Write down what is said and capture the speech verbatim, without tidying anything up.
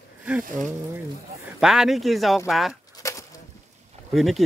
เอ้ยป๋าอันนี้กี่ศอกป๋า ผืนนี้กี่